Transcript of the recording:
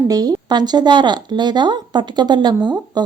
పంచదార లేదా పటిక బెల్లము.